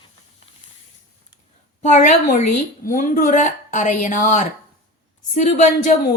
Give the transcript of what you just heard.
பழமொழி முன்றுற அரையனார். சிறுபஞ்ச.